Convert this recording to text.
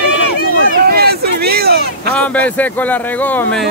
No, hombre, seco la regó, me.